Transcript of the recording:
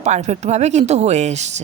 পারফেক্টভাবে কিন্তু হয়ে এসছে।